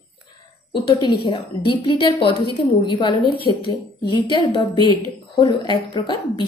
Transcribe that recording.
উত্তরটি লিখে নাও। Deep litre পদ্ধতিতে মুরগি পালনের ক্ষেত্রে লিটার বা বেড হলো এক প্রকার।